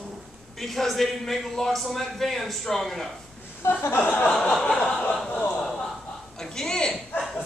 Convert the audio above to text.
Because they didn't make the locks on that van strong enough. Again.